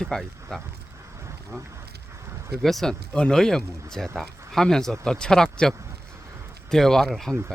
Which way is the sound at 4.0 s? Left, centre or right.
Centre.